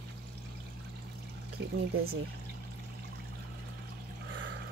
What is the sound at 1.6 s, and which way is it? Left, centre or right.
Speech, right.